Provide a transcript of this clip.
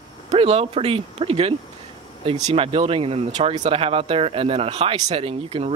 Pretty low, pretty good. You can see my building and then the targets that I have out there. And then on high setting, you can